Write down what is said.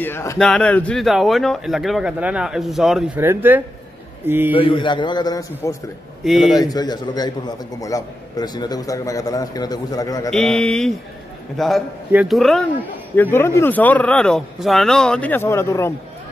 No, el tutti estaba bueno. La crema catalana es un sabor diferente. Y Pero la crema catalana es un postre. Es lo que ha dicho ella, solo que ahí pues lo hacen como helado. Pero si no te gusta la crema catalana es que no te gusta la crema catalana. ¿Qué tal? Y el turrón tiene un sabor raro. O sea, no tenía sabor a turrón.